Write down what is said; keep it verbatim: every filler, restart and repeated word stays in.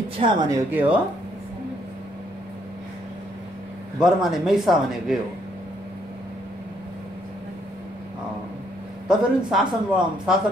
इच्छा भनेको के हो? बर्माले मैसा भनेको के हो? तपाईँहरू पनि शासन शासन।